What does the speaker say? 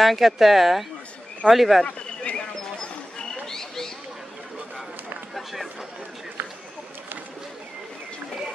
Anche a te, eh? Oliver.